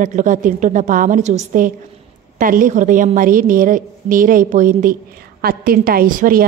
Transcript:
నట్లుగా తింటున్న భామని చూస్తే తల్లి హృదయం మరీ నీరైపోయింది. అత్తింట ఐశ్వర్య.